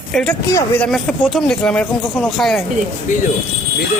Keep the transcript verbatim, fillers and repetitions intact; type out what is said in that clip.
এটা কি হবে? আমি আজকে প্রথম দেখলাম, এরকম কখনো খাই নাই। বিজু। বিজু।